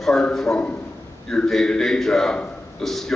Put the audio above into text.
Apart from your day-to-day job, the skill.